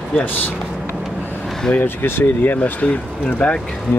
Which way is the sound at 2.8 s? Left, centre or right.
Left.